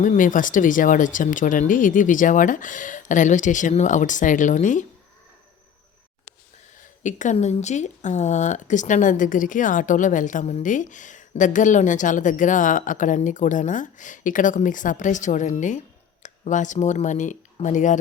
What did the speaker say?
మేము ఫస్ట్ విజయవాడ వచ్చాము చూడండి. ఇది విజయవాడ railway station out సైడ్లోని. ఇక్కడ నుంచి కృష్ణానది దగ్గరికి ఆటోలో వెళ్తామండి. దగ్గరలోనే, చాలా దగ్గర అక్కడ అన్నీ కూడా. ఇక్కడ ఒక మీకు సర్ప్రైజ్ చూడండి. Watch more మణిగారు.